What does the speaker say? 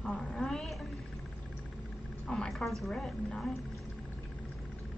Alright. Oh, my car's red. Nice.